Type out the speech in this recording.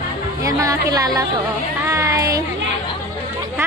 Yan mga kilala ko. Oh. Hi!